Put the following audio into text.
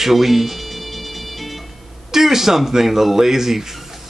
Actually do something, the lazy.